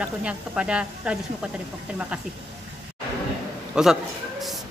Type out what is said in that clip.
Berlakunya kepada Lazismu Kota Depok. Terima kasih. Ustaz.